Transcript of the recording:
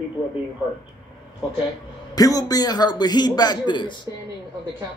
People are being hurt. Okay. People being hurt, but he backed this. Understanding of the